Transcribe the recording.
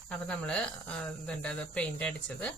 അപ്പം നമ്മൾ ഇതുണ്ട്, അത് പെയിന്റ് അടിച്ചത്.